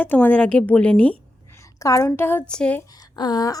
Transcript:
তোমাদের আগে বলে নিই। কারণটা হচ্ছে।